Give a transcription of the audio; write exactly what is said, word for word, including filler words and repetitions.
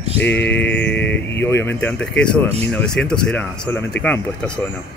Eh, y obviamente antes que eso, en mil novecientos era solamente campo esta zona.